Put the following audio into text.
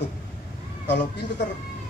Kalau pintu.